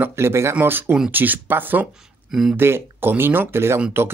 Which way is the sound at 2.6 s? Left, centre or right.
Right.